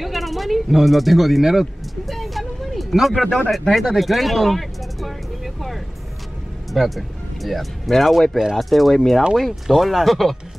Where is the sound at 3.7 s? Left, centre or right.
Centre.